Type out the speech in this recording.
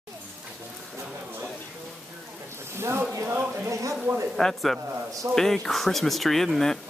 That's a big Christmas tree, isn't it?